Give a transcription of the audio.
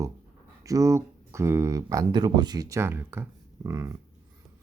쭉 만들어 볼 수 있지 않을까?